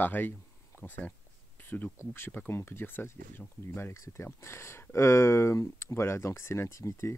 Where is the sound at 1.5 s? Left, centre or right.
Left.